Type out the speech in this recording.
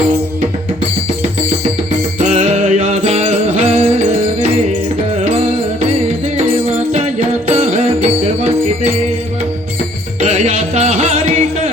तयाचा हरे गवाचे देवा, तयाचा हरिक वाची देवा, तयाचा हरिक.